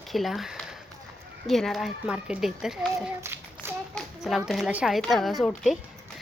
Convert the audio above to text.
खिला घेणार आहेत मार्केट डे. तर चला, उतरायला शाळेत सोडते.